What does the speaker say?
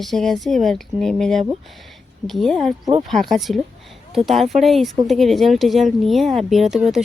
এসে গেছি, এবার নেমে যাব গিয়ে, আর পুরো ফাঁকা ছিল। তো তারপরে স্কুল থেকে রেজাল্ট টেজাল্ট নিয়ে আর বেরোতে বেরোতে।